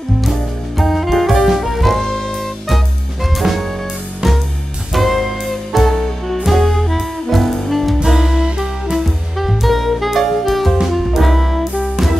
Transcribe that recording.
(no speech)